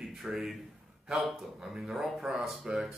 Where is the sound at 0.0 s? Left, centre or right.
Centre.